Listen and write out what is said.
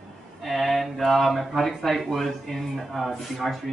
And my project site was in the Bihar.